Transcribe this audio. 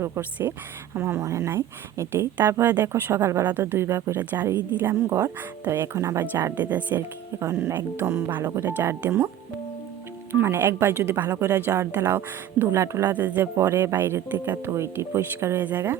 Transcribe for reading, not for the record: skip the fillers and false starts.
করছি, আমার মনে নাই এটাই। তারপরে দেখো সকালবেলা তো দুইবার করে জারি দিলাম ঘর, তো এখন আবার জার দিতেছি আর কি। এখন একদম ভালো করে জার দেবো, মানে একবার যদি ভালো করে জার দিলাও ধুলা টুলা যে পরে বাইরের থেকে, তো এটি পরিষ্কার হয়ে যায়।